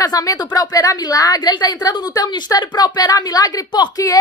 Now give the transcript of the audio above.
Casamento para operar milagre. Ele está entrando no teu ministério para operar milagre, porque